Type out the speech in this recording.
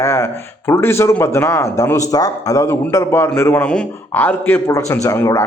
ப்ரொடியூசரும் பார்த்தீங்கன்னா தனுஷ் தான். அதாவது உண்டர்பார் நிறுவனமும் ஆர்கே ப்ரொடக்ஷன்ஸ் அவங்களோட.